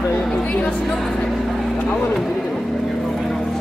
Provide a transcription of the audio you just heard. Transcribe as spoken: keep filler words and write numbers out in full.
Ik weet niet wat ze nodig hebben.